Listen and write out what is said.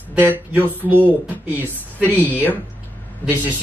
That your slope is 3, this is